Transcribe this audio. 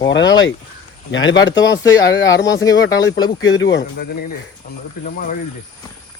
കുറെ നാളായി. ഞാനിപ്പോ അടുത്ത മാസത്തെ 6 മാസം കഴിയുമ്പോൾ വെട്ടാനുള്ള ഇപ്പോഴേ ബുക്ക് ചെയ്തിട്ട് പോകണം. എന്താ വെച്ചിട്ടുണ്ടെങ്കിലേ അന്ന് പിന്നെ മഴ പെയ്യില്ലേ?